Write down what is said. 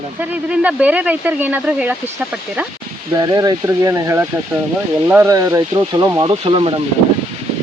Sir, ಇದರಿಂದ ಬೇರೆ ರೈತರಿಗೆ ಏನಾದರೂ ಹೇಳಕ್ ಇಷ್ಟಪಡ್ತೀರಾ? ಬೇರೆ ರೈತರಿಗೆ ಏನು ಹೇಳಕ್ಕೆ, ಎಲ್ಲ ರೈತರು ಚಲೋ ಮಾಡೋದು ಚಲೋ ಮೇಡಮ್.